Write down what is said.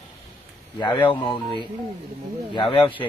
ಯಾವ್ಯಾವ ಮೌಲ್ವಿ, ಯಾವ್ಯಾವ.